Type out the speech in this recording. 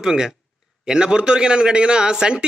என்னை பொறுத்த வரைக்கும் என்னன்னு கேட்டீங்கன்னா, சன்.